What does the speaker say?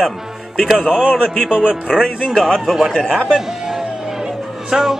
Because all the people were praising God for what had happened. So